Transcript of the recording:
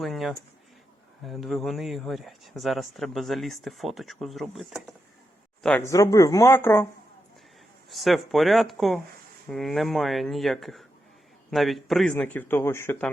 Двигуни і горять. Зараз треба залізти, фоточку зробити. Так, зробив макро. Все в порядку. Немає ніяких навіть признаків того, що там.